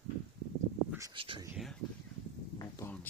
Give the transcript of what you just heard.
Christmas tree here. More barns.